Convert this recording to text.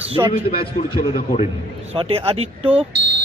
নিয়মিত ম্যাচ পরিচালনা করেন। শটে আদিত্য।